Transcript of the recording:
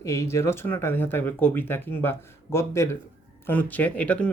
এই যে রচনাটা লেখা থাকবে, কবিতা কিংবা গদ্যের অনুচ্ছেদ, এটা তুমি।